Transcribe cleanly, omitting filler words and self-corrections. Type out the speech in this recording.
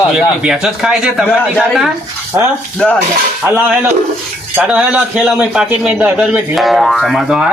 એકલી ભેંસો જ ખાય છે, તમે નહીં ખાતા? હા. 10,000. હા, લાવ હેલો, કાઢો હેલો, થેલામાં પાકીટમાં 10,000 રૂપિયા ઢીલા. તમારે તો.